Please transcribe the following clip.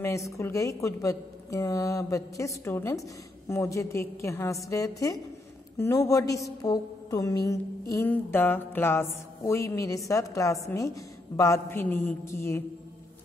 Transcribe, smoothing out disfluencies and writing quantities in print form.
मैं स्कूल गई, कुछ बच्चे, स्टूडेंट्स मुझे देख के हंस रहे थे। Nobody spoke to me in the class. कोई मेरे साथ क्लास में बात भी नहीं किए।